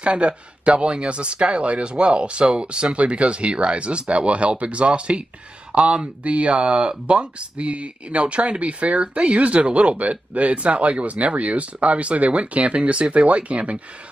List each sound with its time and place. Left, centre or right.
0.0 s speech: right